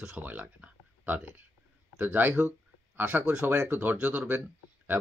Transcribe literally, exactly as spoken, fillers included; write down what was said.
সময় লাগে না তাদের। তো যাই হোক, আশা করি সবাই একটু ধৈর্য ধরবেন।